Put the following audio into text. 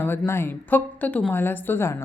नाही, फक्त तुम्हालाच तो जाणवतो.